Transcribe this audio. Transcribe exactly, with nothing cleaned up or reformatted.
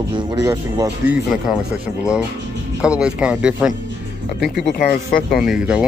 Good. What do you guys think about these in the comment section below? Colorway's kind of different. I think people kind of slept on these. I